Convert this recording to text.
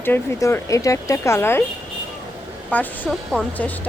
এটার ভিতর এটা একটা কালার, 550।